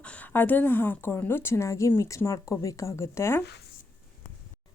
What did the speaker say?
ಅದನ್ನು ಹಾಕ್ಕೊಂಡು ಚೆನ್ನಾಗಿ ಮಿಕ್ಸ್ ಮಾಡ್ಕೋಬೇಕಾಗುತ್ತೆ.